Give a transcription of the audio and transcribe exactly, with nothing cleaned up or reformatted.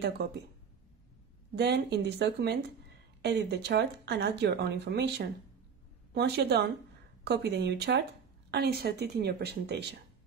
A copy. Then, in this document, edit the chart and add your own information. Once you're done, copy the new chart and insert it in your presentation.